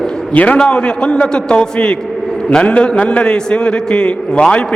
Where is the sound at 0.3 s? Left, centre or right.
Left.